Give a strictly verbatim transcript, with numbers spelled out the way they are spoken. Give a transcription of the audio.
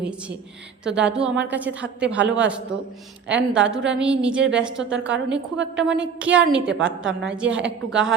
হয়েছে। তো দাদু আমার কাছে থাকতে ভালোবাসতো, অ্যান্ড দাদুর আমি নিজের ব্যস্ততার কারণে খুব একটা মানে কেয়ার নিতে পারতাম না, যে একটু গা।